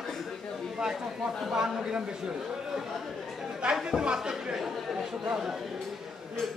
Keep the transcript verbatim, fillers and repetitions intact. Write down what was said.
বাহান্ন গ্রাম বেশি হবে। তাই কিন্তু মাছটা। একশো।